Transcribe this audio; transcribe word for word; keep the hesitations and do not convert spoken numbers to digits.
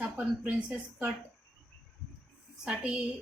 आपण प्रिन्सेस कटसाठी.